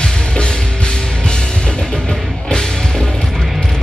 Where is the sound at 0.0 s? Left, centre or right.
Left.